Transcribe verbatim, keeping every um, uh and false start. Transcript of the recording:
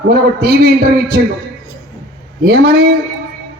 మనకు TV interview ఇచ్చిండు. ఏమని?